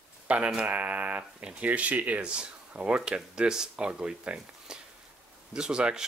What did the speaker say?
Banana! And here she is. Look at this ugly thing. This was actually